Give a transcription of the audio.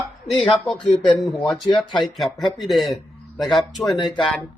นี่ครับก็คือเป็นหัวเชื้อไทยแคปแฮปปี้เดย์นะครับช่วยในการ